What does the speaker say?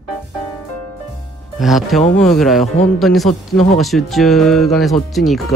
いやって思うぐらい、本当にそっちの方が集中がね、そっちに行くか。